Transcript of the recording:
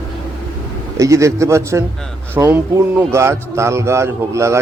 এই যে দেখতে পাচ্ছেন সম্পূর্ণ গাছ, তাল গাছ, হোগলা গাছ।